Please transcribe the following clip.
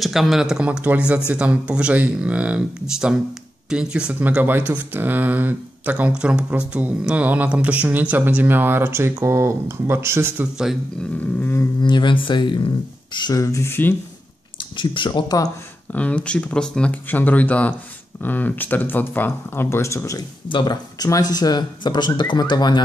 Czekamy na taką aktualizację tam powyżej gdzieś tam 500 MB, taką, którą po prostu, no ona tam do osiągnięcia będzie miała raczej około chyba 300 tutaj mniej więcej przy Wi-Fi, czyli przy OTA, czyli po prostu na jakiegoś Androida 4.2.2 albo jeszcze wyżej. Dobra, trzymajcie się, zapraszam do komentowania.